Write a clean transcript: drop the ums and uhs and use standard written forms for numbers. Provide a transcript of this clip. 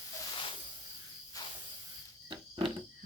(no speech)